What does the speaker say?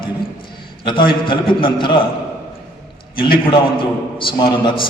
ರಥ ಇಲ್ಲಿ ತಲುಪಿದ ನಂತರ ಇಲ್ಲಿ ಕೂಡ ಒಂದು ಸುಮಾರು ಒಂದು 10.